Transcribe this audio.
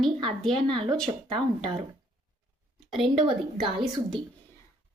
అధ్యయనాల్లో చెప్తా ఉంటారు. రెండవది గాలి శుద్ధి.